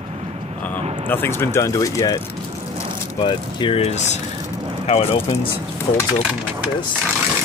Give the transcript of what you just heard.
Nothing's been done to it yet, but here is how it opens. It folds open like this.